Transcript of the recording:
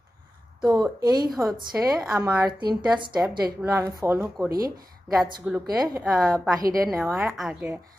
তো এই হচ্ছে আমার তিনটা স্টেপ যেগুলো আমি ফলো করি গাছগুলোকে বাহিরে নেওয়ার আগে।